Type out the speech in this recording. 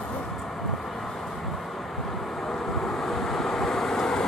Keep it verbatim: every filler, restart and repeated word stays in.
(no speech)